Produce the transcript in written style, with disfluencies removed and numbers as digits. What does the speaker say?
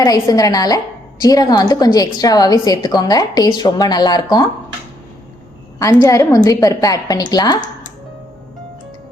ரைஸுங்கிறனால ஜீரகம் வந்து கொஞ்சம் எக்ஸ்ட்ராவாகவே சேர்த்துக்கோங்க, டேஸ்ட் ரொம்ப நல்லாயிருக்கும். 5-6 முந்திரி பருப்பு ஆட் பண்ணிக்கலாம்.